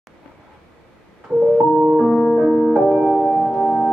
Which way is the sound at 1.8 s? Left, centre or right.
Centre.